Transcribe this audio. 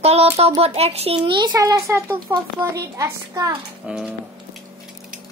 Kalau Tobot X ini salah satu favorit Aska.